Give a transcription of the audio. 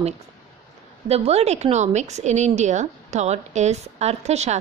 The word economics in India thought is Arthashastra.